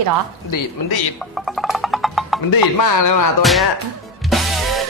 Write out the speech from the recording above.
เหรอ ดีดมันดีด มันดีดมากเลยว่ะตัวเนี้ย